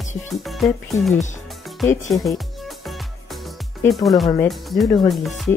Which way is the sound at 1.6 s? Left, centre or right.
Centre.